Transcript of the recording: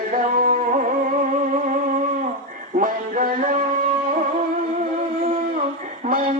మంగళం.